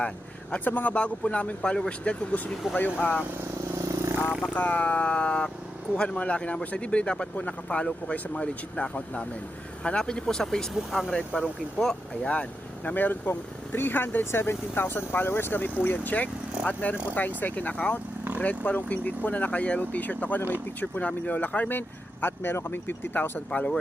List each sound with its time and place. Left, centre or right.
0.5 s speech: left
0.9 s speech: left
3.7 s vehicle: right
4.4 s speech: left; by 12.3 s centre
12.3 s speech: left
23.5 s speech: left